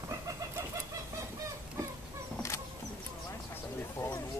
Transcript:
Somebody fall in the water.